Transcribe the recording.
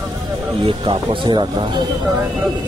ये कापसेरा का।